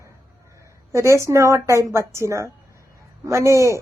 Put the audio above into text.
Rest নেওয়ার time পাচ্ছি না। মানে।